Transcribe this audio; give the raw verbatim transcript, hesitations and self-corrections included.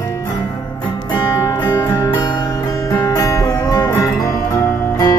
(no speech)